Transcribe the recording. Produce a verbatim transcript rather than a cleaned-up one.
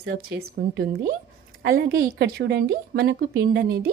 Observe చేసుకుంటుంది. అలాగే ఇక్కడ చూడండి, మనకు పిండి అనేది.